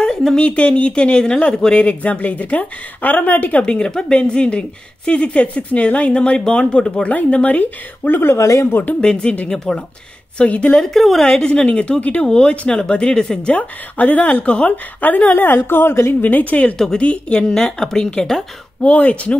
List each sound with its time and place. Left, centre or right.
0.0 s a sound: centre
0.4 s speech: left
3.6 s speech: centre; by 8.5 s left
8.5 s speech: left
9.0 s a woman's voice: centre
10.8 s a woman's voice: centre
13.5 s a woman's voice: left
16.2 s speech: left
16.7 s a woman's voice: centre
18.8 s speech: left